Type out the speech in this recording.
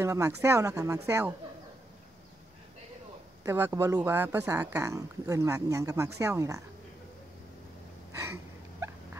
ว่าหมากแซวเนาะค่ะ หมากแซว แต่ว่าก็บ่รู้ว่าภาษากลางเอิ้นหมากหยัง ก็หมากแซวนี่ล่ะ